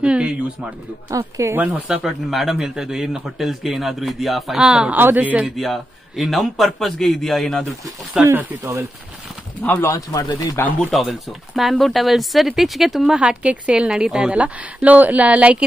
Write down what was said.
Use ಮಾಡಬಹುದು. ಒಂದ್ ಹೊಸ ಪ್ರಾಡಕ್ಟ್ ಮೇಡಮ್ ಹೇಳ್ತಾ ಇದ್ರು, ಏನ್ ಹೋಟೆಲ್ಸ್ ಗೆ ಏನಾದ್ರು ಇದೆಯಾ, 5 ಸ್ಟಾರ್ ಏನಿದೆಯಾ, ಈ ನಮ್ ಪರ್ಪಸ್ ಗೆ ಇದೆಯಾ ಏನಾದ್ರು ಹೊಸ ಟರ್ಕಿ ಟಾವೆಲ್ ನಾವು ಲಾಂಚ್ ಮಾಡ್ತಾ ಇದೀವಿ, bamboo towels. Bamboo towels sir, ಇತ್ತೀಚೆಗೆ ತುಂಬಾ hot cake sale ನಡೀತಾ ಇದೆಲ್ಲ, ಲೋ ಲೈಕ್.